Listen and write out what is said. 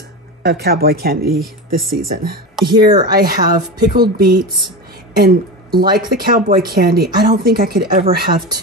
Of cowboy candy this season. Here I have pickled beets, and like the cowboy candy, I don't think I could ever have